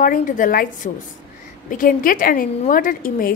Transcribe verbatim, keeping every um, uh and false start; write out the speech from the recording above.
According to the light source, we can get an inverted image.